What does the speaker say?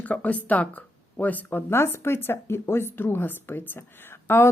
Ось так. Ось одна спиця і ось друга спиця. А